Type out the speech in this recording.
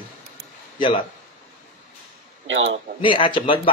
យល់អត់? យល់។ នេះអាចចំណុច។